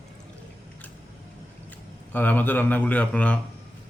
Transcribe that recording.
আর আমাদের রান্নাগুলি আপনারা